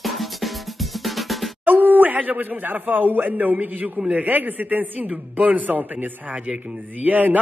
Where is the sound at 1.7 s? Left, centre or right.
Right.